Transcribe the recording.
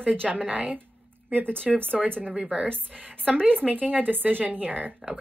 The Gemini. We have the Two of Swords in the reverse. Somebody's making a decision here, okay?